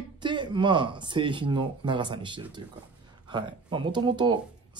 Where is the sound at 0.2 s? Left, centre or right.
Centre.